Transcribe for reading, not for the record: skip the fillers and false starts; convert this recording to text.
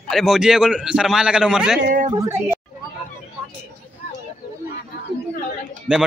अरे भौजी एगो शर्माए लगल उमर से।